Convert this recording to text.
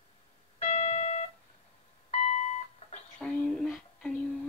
Try and met anyone.